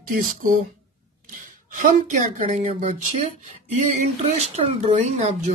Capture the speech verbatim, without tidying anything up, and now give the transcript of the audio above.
तीस को। हम क्या करेंगे बच्चे, ये interest on drawing आप जो।